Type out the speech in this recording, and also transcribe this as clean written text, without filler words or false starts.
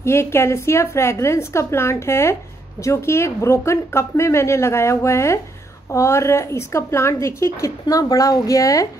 ये कैलसिया फ्रेग्रेंस का प्लांट है जो कि एक ब्रोकन कप में मैंने लगाया हुआ है और इसका प्लांट देखिए कितना बड़ा हो गया है।